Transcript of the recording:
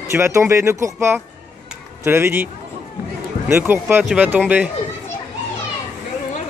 Tu vas tomber, ne cours pas. Je te l'avais dit. Ne cours pas, tu vas tomber.